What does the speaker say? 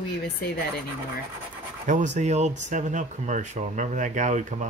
We even say that anymore. That was the old 7-Up commercial. Remember that guy would come out?